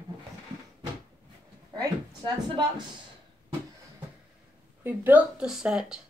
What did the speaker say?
Right, so that's the box. We built the set.